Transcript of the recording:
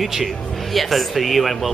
YouTube. Yes. For the UN World.